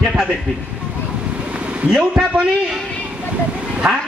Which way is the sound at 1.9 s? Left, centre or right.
Centre.